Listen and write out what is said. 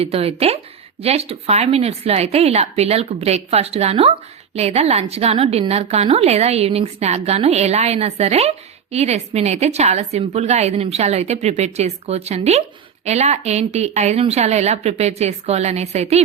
అయితే జస్ట్ 5 మినిట్స్లో అయితే ఇలా పిల్లలకు బ్రేక్ఫాస్ట్ గాను లేదా లంచ్ గాను డిన్నర్ గాను లేదా ఈవినింగ్ స్నాక్ గాను ఎలా అయినా సరే ఈ రెసిపీని అయితే చాలా సింపుల్గా 5 నిమిషాలు అయితే ప్రిపేర్ చేసుకోవచ్చండి. ఎలా ఏంటి 5 నిమిషాలు ఎలా ప్రిపేర్ చేసుకోవాలనేసి అయితే.